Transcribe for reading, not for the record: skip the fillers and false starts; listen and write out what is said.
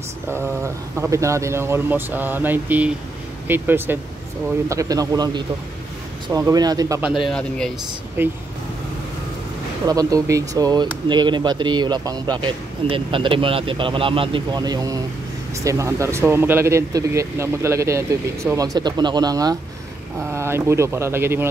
Nakabit na natin yung almost 98%. So yung takip na lang kulang dito. So ang gawin natin, papandarin natin guys. Okay. Wala pang tubig. So nilagay ko na yung battery, wala pang bracket. And then pandarin muna natin para malaman natin kung ano yung sistema ng andar. So maglalagay tayo ng tubig. So mag-set up muna ako ng imbudo para lagay din muna.